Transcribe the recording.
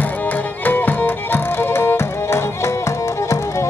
(no speech)